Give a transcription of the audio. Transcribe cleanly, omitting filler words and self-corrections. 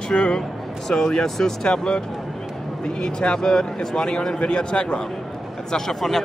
True. So the ASUS tablet, the eTablet, is running on NVIDIA Tegra. That's Sascha von